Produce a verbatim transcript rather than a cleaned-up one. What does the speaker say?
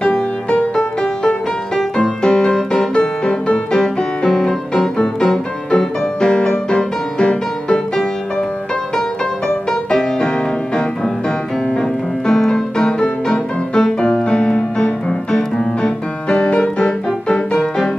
(no speech)